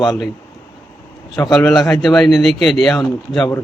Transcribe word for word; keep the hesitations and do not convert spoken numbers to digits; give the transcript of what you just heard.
ভালোই। সকালবেলা খাইতে পারিনি দেখে এখন যাবর।